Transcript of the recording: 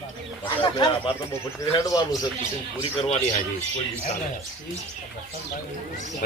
પછી અમારે તો બપોર હેડવાનું છે, શૂટિંગ પૂરી કરવાની હારી કોઈ ચાલે.